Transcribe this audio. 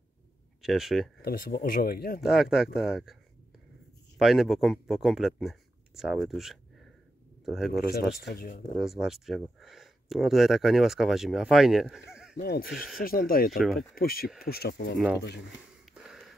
Cieszy. Tam jest chyba orzełek, nie? Tak. Fajny, bo kompletny. Cały duży. Trochę go rozwarstwia go. No tutaj taka niełaskawa ziemia, fajnie. No, coś nam daje to. Puszcza pomału. No.